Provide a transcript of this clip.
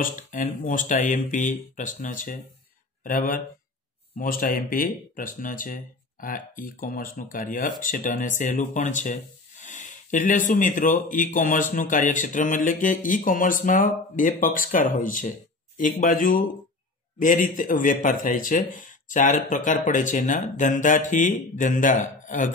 Most and most IMP પ્રશ્ન છે, બરાબર? મોસ્ટ આઈએમપી પ્રશ્ન છે. આ ઈ કોમર્સનું કાર્યક્ષેત્ર અને સહેલું પણ છે. એટલે શું મિત્રો, ઈ કોમર્સનું કાર્યક્ષેત્ર એટલે કે ઈ કોમર્સમાં બે પક્ષકાર હોય છે. એક બાજુ બે રીતે વેપાર થાય છે, ચાર પ્રકાર પડે છે એના, ધંધાથી ધંધા.